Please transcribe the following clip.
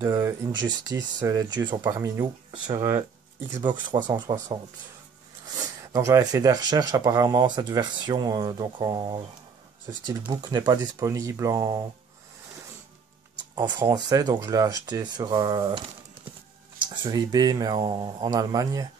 De Injustice, les dieux sont parmi nous, sur Xbox 360. Donc j'avais fait des recherches, apparemment cette version, donc ce steelbook n'est pas disponible en français, donc je l'ai acheté sur eBay, mais en Allemagne.